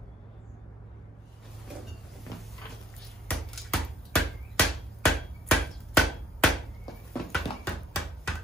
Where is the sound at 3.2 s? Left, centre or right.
Centre.